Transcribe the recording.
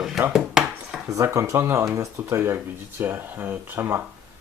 Zakończony on jest tutaj, jak widzicie, trzema.